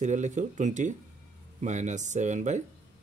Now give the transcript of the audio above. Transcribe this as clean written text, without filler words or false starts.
Serial लेख्यो 20 minus 7 by.